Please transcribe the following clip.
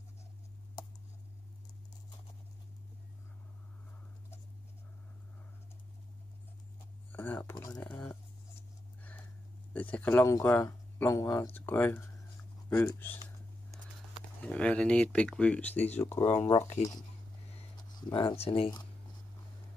Without pulling it out. They take a long while to grow roots. They don't really need big roots, these will grow on rocky, mountainy.